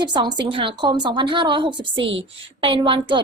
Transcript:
12 สิงหาคม 2564 เป็นวันเกิด